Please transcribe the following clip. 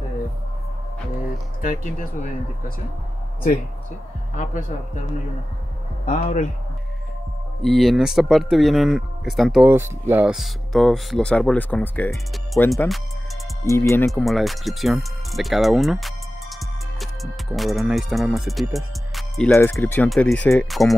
Cada quien tiene su identificación. Sí. ¿Sí? Ah, puedes adaptar uno y uno. Ah, órale. Y en esta parte están todos los árboles con los que cuentan. Y viene como la descripción de cada uno. Como verán, ahí están las macetitas. Y la descripción te dice cómo